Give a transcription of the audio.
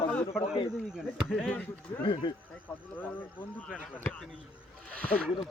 Photo তুলে দিবি কেন?